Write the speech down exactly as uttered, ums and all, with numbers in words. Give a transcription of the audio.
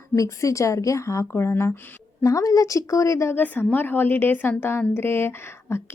Mixie ಜಾರ್ಗೆ ಹಾಕೊಳ್ಳೋಣ. ನಾವೆಲ್ಲ ಚಿಕ್ಕವರಿದ್ದಾಗ ಸಮ್ಮರ್ ಹಾಲಿಡೇಸ್ ಅಂತ ಅಂದರೆ ಅಕ್ಕಿ.